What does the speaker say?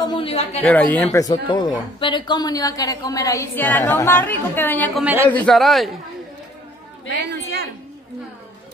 Pero ahí empezó todo. Pero ¿y cómo no iba a querer comer ahí? Si era lo más rico que venía a comer aquí. Saray? Ve, anunciar.